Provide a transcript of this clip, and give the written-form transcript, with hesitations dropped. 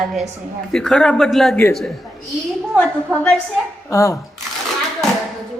લાગે છે એમ. તે ખરાબ જ લાગે છે. ઈ શું હતું ખબર છે? હા. કાગળ હતું.